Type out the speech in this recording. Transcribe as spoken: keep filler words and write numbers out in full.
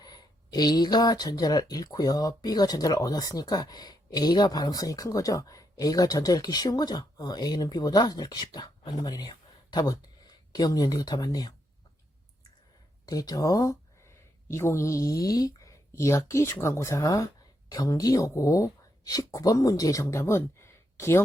A가 전자를 잃고요. B가 전자를 얻었으니까 A가 반응성이 큰 거죠. A가 전자를 잃기 쉬운 거죠. 어, A는 B보다 전자를 잃기 쉽다. 맞는 말이네요. 답은 기역, 니은, 디귿 다 맞네요. 되겠죠? 이공이이 이 학기 중간고사 경기여고 십구 번 문제의 정답은 기역.